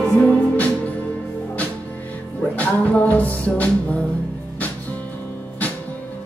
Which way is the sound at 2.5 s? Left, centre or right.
Left.